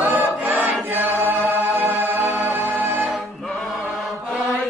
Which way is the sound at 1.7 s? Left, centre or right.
Right.